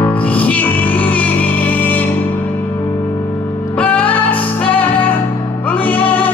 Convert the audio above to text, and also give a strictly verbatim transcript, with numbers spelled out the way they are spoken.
Here I stand on the edge.